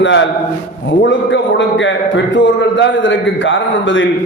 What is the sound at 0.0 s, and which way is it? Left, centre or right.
Speech, left.